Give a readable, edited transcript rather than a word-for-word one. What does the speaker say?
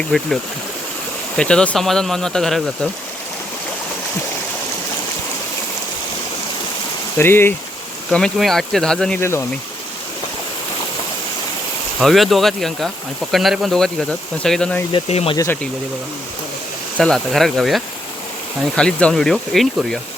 भेटले होते, त्याच्यातच समाधान मानून आता घरात जातं. तरी कमीत कमी 8 ते 10 जण इलेलो आम्ही. हव्या दोघा तिघांका आणि पकडणारे पण दोघा तिघातात, पण सगळेजण इले ते मजेसाठी इले ते बघा. चला आता घरात जाऊया आणि खालीच जाऊन व्हिडिओ एंड करूया.